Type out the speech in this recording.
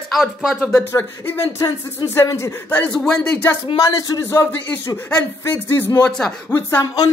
Out part of the track, even 10, 16, 17. That is when they just managed to resolve the issue and fix this motor with some.